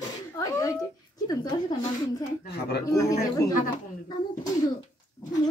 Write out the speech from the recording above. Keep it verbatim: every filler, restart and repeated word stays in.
Oi oi, kita terus kan nanti kai. Habra. Kamu kudu.